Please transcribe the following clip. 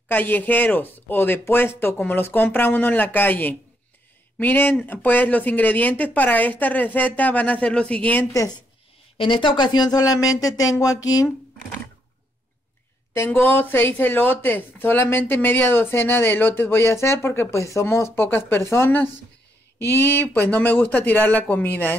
callejeros o de puesto, como los compra uno en la calle. Miren, pues los ingredientes para esta receta van a ser los siguientes. En esta ocasión solamente tengo aquí, tengo 6 elotes, solamente media docena de elotes voy a hacer porque pues somos pocas personas y pues no me gusta tirar la comida.